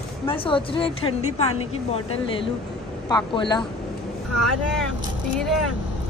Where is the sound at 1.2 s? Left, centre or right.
Left.